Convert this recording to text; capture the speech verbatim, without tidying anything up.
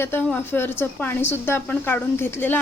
आता वाफेवरचं पाणीसुद्धा आपण काढून घेतलेलं.